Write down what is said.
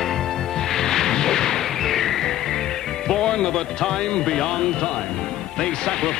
Born of a time beyond time, they sacrifice.